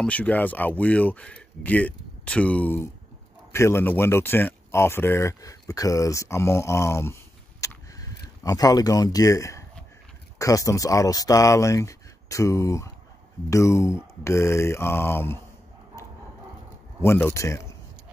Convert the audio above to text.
Promise you guys I will get to peeling the window tint off of there, because I'm probably gonna get Customz Auto Styling to do the window tint.